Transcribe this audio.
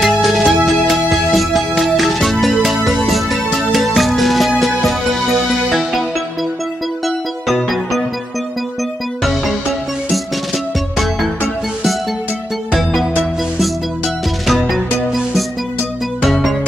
(no speech)